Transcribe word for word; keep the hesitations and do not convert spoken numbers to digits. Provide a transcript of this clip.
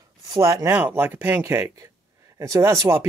flatten out like a pancake. And so that's why people